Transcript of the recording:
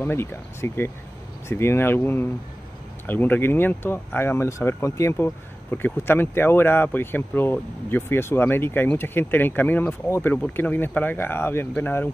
Sudamérica. Así que si tienen algún requerimiento, háganmelo saber con tiempo, porque justamente ahora, por ejemplo, yo fui a Sudamérica y mucha gente en el camino me fue: "Oh, pero ¿por qué no vienes para acá? Ven a dar un